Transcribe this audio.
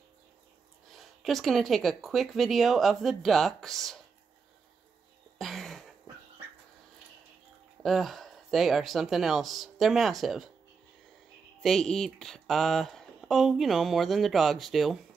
Just going to take a quick video of the ducks. Ugh, they are something else. They're massive. They eat, oh, you know, more than the dogs do.